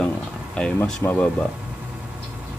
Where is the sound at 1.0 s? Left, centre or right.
Left.